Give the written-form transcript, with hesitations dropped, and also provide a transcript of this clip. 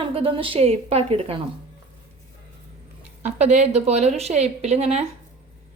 നമുക്കിതൊന്ന് ഷേപ്പാക്കി എടുക്കണം. അപ്പോൾ ഇതേ ഇതുപോലെ ഒരു ഷേപ്പിൽ ഇങ്ങനെ.